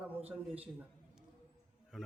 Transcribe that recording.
మోసం చేసిండు.